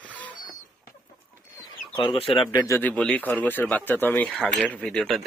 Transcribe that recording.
খরগোশের আপডেট যদি বলি, খরগোশের বাচ্চা তো আমি আগের ভিডিওটা।